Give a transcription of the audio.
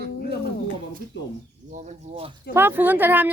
เรือมันหัวบ่มันคือจม หัวมันหัว พ่อฟื้นจะทำ